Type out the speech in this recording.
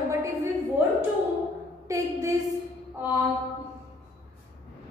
But if we want to take this